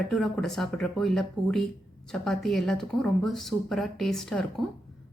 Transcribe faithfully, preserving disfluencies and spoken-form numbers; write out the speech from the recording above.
பட்டூரா கூட சாப்பிட்றப்போ இல்லை பூரி, சப்பாத்தி எல்லாத்துக்கும் ரொம்ப சூப்பராக டேஸ்ட்டாக இருக்கும்.